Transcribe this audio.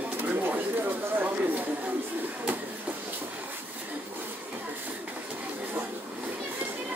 Тримай.